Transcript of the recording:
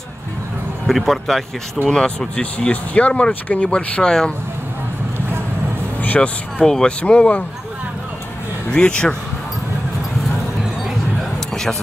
Репортахе, что у нас вот здесь есть ярмарочка небольшая. Сейчас 7:30 вечер. Сейчас.